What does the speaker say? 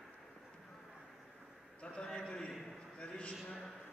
Татами 3. Вторично.